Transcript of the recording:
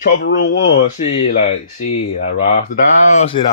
Trophy room one, shit, like, shit, I robbed the dog, shit.